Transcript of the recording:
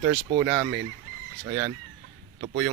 Po namin. So ayan. Ito po yung